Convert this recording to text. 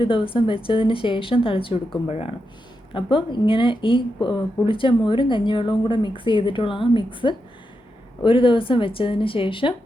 ദിവസം വെച്ചതിന് ശേഷം തളിച്ചു കൊടുക്കുമ്പോഴാണ്. അപ്പോൾ ഇങ്ങനെ ഈ പുളിച്ച മോരും കഞ്ഞിവെള്ളവും കൂടെ മിക്സ് ചെയ്തിട്ടുള്ള ആ മിക്സ് ഒരു ദിവസം വെച്ചതിന് ശേഷം.